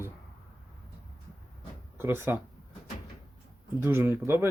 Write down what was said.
Краса. Дуже мені подобається.